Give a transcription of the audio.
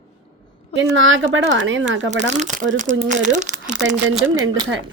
നാഗപടമാണ്. നാഗപടം ഒരു കുഞ്ഞൊരു പെൻഡൻറ്റും രണ്ട്.